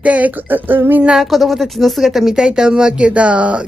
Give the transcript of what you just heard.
て、みんな子供たちの姿見たいと思うけど。